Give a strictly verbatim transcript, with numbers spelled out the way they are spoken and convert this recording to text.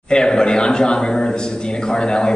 Hey everybody, I'm John Rimmer. This is Dina Cardinelli.